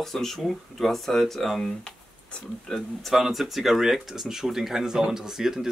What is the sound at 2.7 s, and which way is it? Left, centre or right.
Speech, centre.